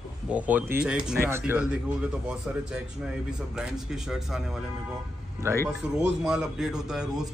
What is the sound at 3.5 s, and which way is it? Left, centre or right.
Speech, centre.